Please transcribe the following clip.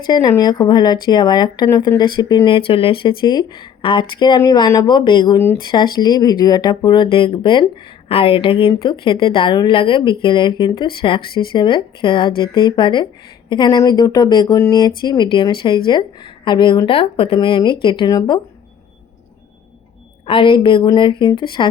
আছেন? আমিও খুব ভালো আছি। আবার একটা নতুন রেসিপি নিয়ে চলে এসেছি। আজকের আমি বানাবো বেগুন শাসলি। ভিডিওটা পুরো দেখবেন। আর এটা কিন্তু খেতে দারুণ লাগে, বিকেলের কিন্তু স্ন্যাক্স হিসেবে খাওয়া যেতেই পারে। এখানে আমি দুটো বেগুন নিয়েছি মিডিয়াম সাইজের। আর বেগুনটা প্রথমে আমি কেটে নেব। আর এই বেগুনের কিন্তু